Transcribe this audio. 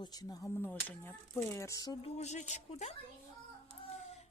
Скороченого множення першу дужечку, да?